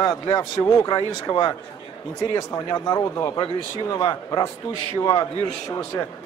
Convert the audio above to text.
Для всего украинского интересного, неоднородного, прогрессивного, растущего, движущегося.